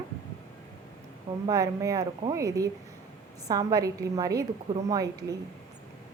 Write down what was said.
ரொம்ப அருமையாக இருக்கும். இது சாம்பார் இட்லி மாதிரி, இது குருமா இட்லி.